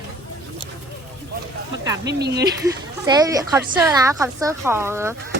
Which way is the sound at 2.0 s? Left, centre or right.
Right.